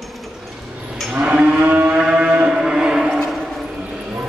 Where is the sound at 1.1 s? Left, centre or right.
Right.